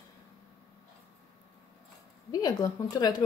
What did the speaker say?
Viegla un turēt.